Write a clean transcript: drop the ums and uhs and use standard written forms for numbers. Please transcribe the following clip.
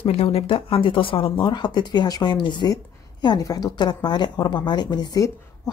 بسم الله ونبدأ. عندي طاسة على النار، حطيت فيها شوية من الزيت، يعني في حدود 3 معالق أو 4 معالق من الزيت.